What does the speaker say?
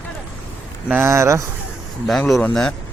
நேராக பெங்களூர் வந்தேன்.